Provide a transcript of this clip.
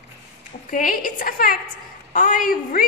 Okay, it's a fact. I've